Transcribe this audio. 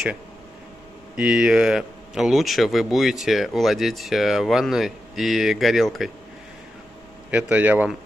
И лучше вы будете владеть ванной и горелкой. Это я вам.